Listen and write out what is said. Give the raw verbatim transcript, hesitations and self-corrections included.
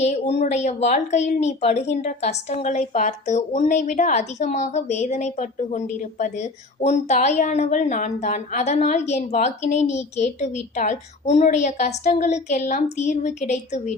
உன்னுடைய வாழ்க்கையில் நீ படுகின்ற கஷ்டங்களை பார்த்து உன்னை விட அதிகமாக வேதனைப்பட்டு கொண்டிருப்பது உன் தாயானவள் நான் தான். அதனால் என் வாக்கினை நீ கேட்டுவிட்டால் உன்னுடைய கஷ்டங்களுக்கெல்லாம் தீர்வு கிடைத்துவிடும்.